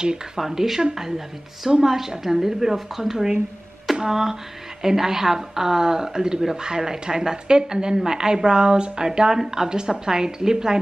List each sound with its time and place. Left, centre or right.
0.4 s a woman's voice: centre